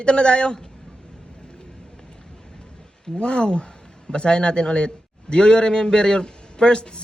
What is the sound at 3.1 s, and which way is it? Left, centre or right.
A man's voice, left.